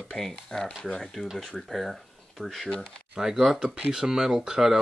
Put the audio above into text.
Paint after I do this repair, for sure. I got the piece of metal cut